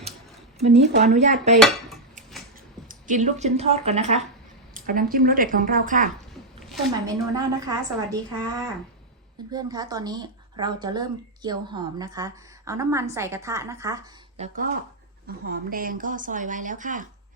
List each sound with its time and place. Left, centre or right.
0.6 s speech: centre
2.9 s speech: right
7.0 s speech: centre